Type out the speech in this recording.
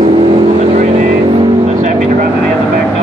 On the tree there, that's happy to run it out the back.